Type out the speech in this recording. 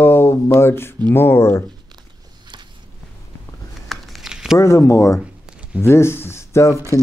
Much more. Furthermore, this stuff can